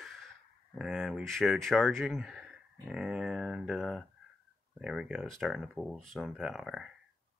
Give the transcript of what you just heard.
And we show charging, and there we go, starting to pull some power.